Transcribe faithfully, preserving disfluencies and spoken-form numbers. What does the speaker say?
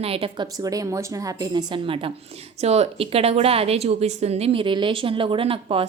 Knight of cups కూడా emotional happiness అనమాట. So ఇక్కడ కూడా అదే చూపిస్తుంది. మీ రిలేషన్లో కూడా నాకు.